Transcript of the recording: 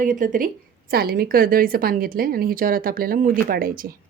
घेतलं तरी चालेल. मी कर्दळीचं पान घेतलं आहे आणि ह्याच्यावर आता आपल्याला मुदी पाडायची.